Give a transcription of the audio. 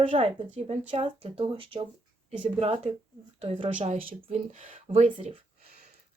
Врожай потрібен час для того, щоб зібрати той врожай, щоб він визрів.